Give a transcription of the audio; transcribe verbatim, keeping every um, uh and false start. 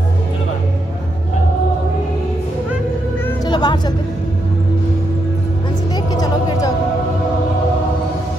चलो बाहर, चलो बाहर चलते। अंशी देख के चलो, गिर जाओगे।